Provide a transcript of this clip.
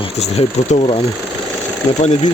Хто знає про Таурани. Напевне, більше.